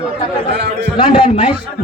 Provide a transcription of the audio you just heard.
రండి రండి మహేష్.